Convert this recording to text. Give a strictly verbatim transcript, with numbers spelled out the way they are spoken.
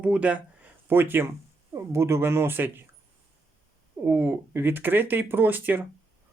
Буде. Потім буду виносити у відкритий простір.